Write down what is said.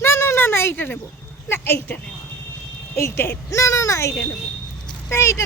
না না না না, এইটা নেবো না, এইটা নেবো, এইটা, না না না, এইটা নেবো না, এইটা।